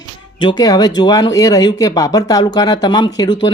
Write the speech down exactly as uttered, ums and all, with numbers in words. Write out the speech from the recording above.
જોકે હવે જોવાનું એ રહ્યું કે ભાભર તાલુકાના તમામ ખેડૂતોને.